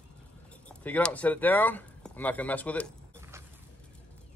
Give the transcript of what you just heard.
Take it out and set it down. I'm not gonna mess with it.